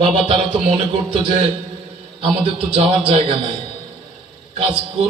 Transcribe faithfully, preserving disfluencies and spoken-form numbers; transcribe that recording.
বাবা তারা তো মনে করতো যে আমাদের তো যাওয়ার জায়গা নাই, কাজ।